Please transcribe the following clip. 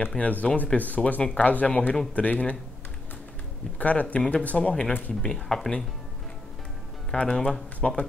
Apenas 11 pessoas, no caso já morreram 3, né? E, cara, tem muita pessoa morrendo aqui, bem rápido, hein? Caramba, esse mapa.